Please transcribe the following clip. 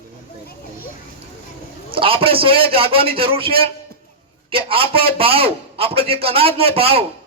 તો આપણે સોએ જાગવાની જરૂર છે કે આપણો ભાવ, આપણો જે અનાજનો ભાવ.